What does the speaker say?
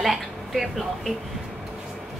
แหละเรียบร้อย